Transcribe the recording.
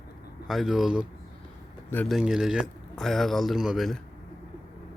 Haydi oğlum. Nereden geleceksin? Ayağa kaldırma beni.